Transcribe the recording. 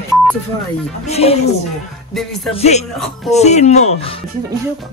Cosa fai? Fermo. Oh, devi stare Sì, fermo. Mi siedo qua.